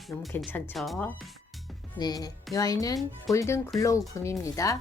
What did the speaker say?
너무 괜찮죠? 네, 이 아이는 골든 글로우 금입니다.